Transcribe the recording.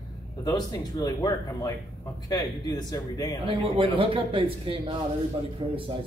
But those things really work. I'm like, okay, you do this every day. And I mean, when hookup baits came out, everybody criticized.